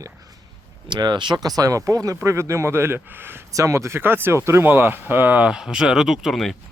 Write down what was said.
Що касаємо повнопривідної моделі, ця модифікація отримала вже редукторний.